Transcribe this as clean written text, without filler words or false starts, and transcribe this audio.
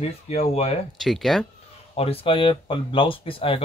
Weave किया हुआ है। ठीक है। और इसका ये ब्लाउज पीस आएगा।